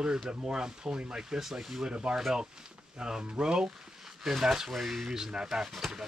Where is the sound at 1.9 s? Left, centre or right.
Right.